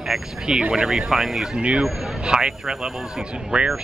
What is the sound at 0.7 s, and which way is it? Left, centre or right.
Speech, centre.